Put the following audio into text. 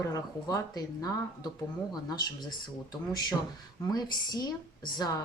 Перерахувати на допомогу нашим ЗСУ, тому що ми всі за.